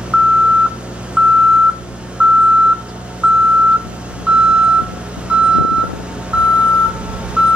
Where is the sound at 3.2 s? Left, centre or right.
Right.